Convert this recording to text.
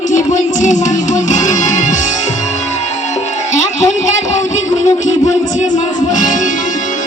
কি বলছে মা? এখনকার বৌদিগুলো কি বলছে মা?